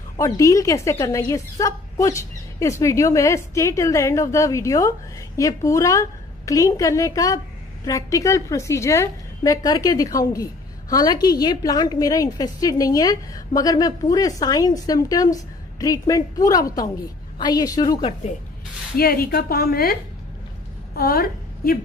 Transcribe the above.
और डील कैसे करना है, ये सब कुछ इस वीडियो में है। Stay till the end of the video. ये पूरा क्लीन करने का प्रैक्टिकल प्रोसीजर मैं करके दिखाऊंगी। हालांकि ये प्लांट मेरा इन्फेस्टेड नहीं है, मगर मैं पूरे sign, symptoms, treatment पूरा बताऊंगी। आइए शुरू करते हैं। ये अरिका पाम है और ये